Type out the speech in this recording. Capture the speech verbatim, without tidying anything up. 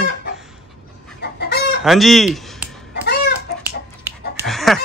हाँ जी।